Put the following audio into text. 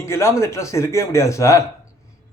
நீங்கள் இல்லாமல் இந்த ட்ரஸ்ட் இருக்கவே முடியாது சார்.